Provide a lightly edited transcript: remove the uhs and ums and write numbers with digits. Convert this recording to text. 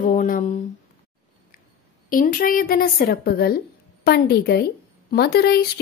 ஓணம். இன்றைய தின சிறப்புகள். பண்டிகை மதுரை.